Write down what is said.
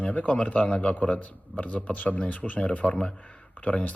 Wieku emerytalnego, akurat bardzo potrzebnej i słusznej reformy, która niestety